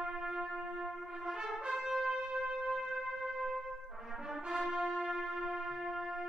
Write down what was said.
(no speech)